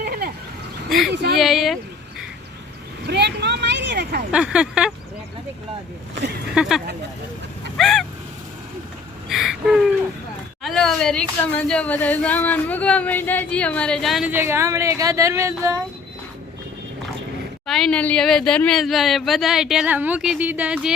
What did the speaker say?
યે. બ્રેક નો મારી રખાય. બ્રેક નથી, ક્લચ. હાલો, હવે રિક્ષામાં જો બધા સામાન મૂકવા માંડ્યા છીએ. અમારે જાણ છે કે ગામડે કા ધર્મેશભાઈ? ફાઇનલી હવે ધર્મેશભાઈ બધા ટેલા મૂકી દીધા છે.